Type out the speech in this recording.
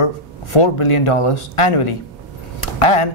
$4 billion annually. And